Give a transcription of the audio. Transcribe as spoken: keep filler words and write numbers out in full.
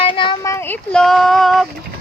Namang itlog.